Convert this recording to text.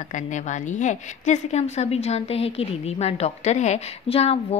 करने वाली है। जैसे कि हम सभी जानते हैं कि रिधिमा डॉक्टर है, जहां वो